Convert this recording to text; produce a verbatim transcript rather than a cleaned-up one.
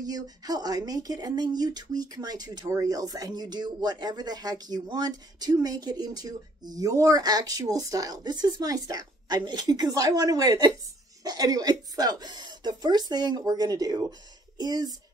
You how I make it, and then you tweak my tutorials and you do whatever the heck you want to make it into your actual style. This is my style. I make it because I want to wear this. Anyway, so the first thing we're gonna do is